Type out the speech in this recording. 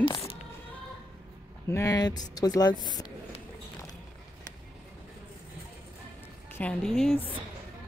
Nerds, Twizzlers, candies.